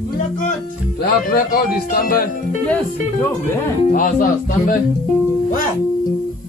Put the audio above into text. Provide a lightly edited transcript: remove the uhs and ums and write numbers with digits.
Record. Record, stand by. Yes, yo. Sawa, stand by. We.